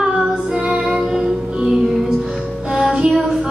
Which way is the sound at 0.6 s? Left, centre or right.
Right.